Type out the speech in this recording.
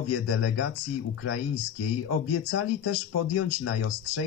Delegacji ukraińskiej obiecali też podjąć najostrzejsze.